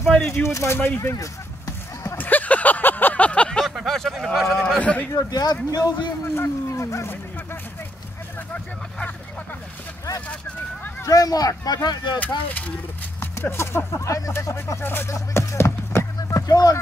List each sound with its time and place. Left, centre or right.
0.3 s speech: left
1.1 s a sound: left
2.1 s vehicle: left
3.6 s speech: centre
4.7 s a man's voice: centre
5.1 s speech: left
6.2 s speech: left
11.1 s speech: left
12.4 s speech: centre
13.2 s speech: left
15.1 s music: left
16.2 s a sound: left